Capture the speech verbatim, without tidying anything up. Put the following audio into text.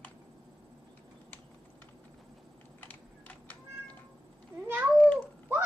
No! What?